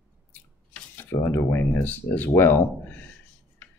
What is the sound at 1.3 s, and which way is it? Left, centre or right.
Speech, left.